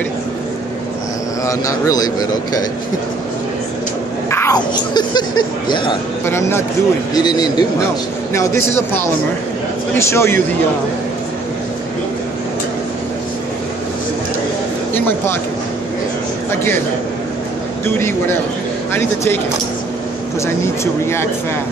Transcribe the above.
Not really, but okay. Ow! Yeah. But I'm not doing. You didn't even do much. No. Now, this is a polymer. Let me show you the... in my pocket. Again, duty, whatever. I need to take it because I need to react fast.